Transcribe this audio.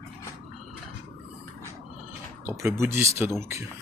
Temple bouddhiste donc.